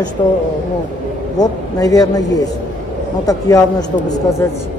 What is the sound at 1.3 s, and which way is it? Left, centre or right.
Speech, centre.